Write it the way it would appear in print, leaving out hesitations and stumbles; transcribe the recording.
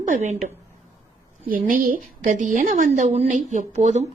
வேண்டும். என்னையே கதியென வந்த உன்னை எப்போதும்.